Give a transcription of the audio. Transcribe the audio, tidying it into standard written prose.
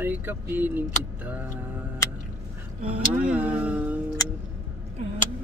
Ay kapiling kita. Ah.